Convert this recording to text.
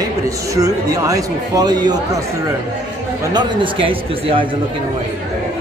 But it's true, the eyes will follow you across the room. But not in this case, because the eyes are looking away.